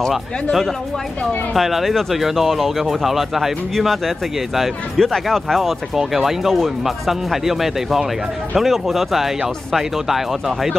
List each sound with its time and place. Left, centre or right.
1.5 s speech: centre